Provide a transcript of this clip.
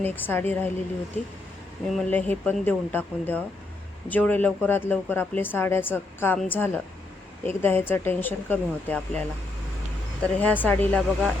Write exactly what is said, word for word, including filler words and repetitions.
एक साडी राहिलेली होती, मी म्हणलं हे पण देऊन टाकून द्यावं. जेवढे लवकरात लवकर आपले साड्याचं काम झालं, एकदा ह्याचं टेन्शन कमी होते आपल्याला. तर ह्या साडीला बघा.